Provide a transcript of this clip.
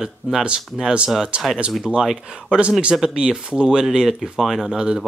not as tight as we'd like, or doesn't exhibit the fluidity that you find on other